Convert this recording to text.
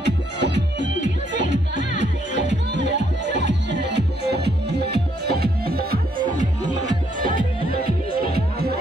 Music by Gaurav Roshan.